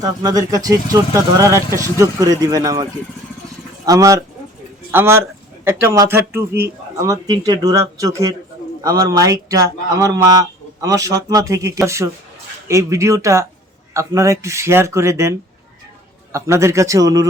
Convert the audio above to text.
আপনাদের কাছে চোরটা ধরার একটা সুযোগ করে দিবেন আমাকে। আমার আমার একটা মাথার টুপি, আমার তিনটে ডোরা চোখের, আমার মাইকটা, আমার মা, আমার সৎমা থেকে। দর্শক, এই ভিডিওটা আপনারা একটু শেয়ার করে দেন, আপনাদের কাছে অনুরোধ।